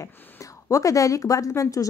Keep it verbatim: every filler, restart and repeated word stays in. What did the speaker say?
وكذلك بعض المنتوجات.